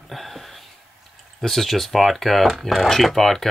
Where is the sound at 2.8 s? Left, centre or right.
Centre.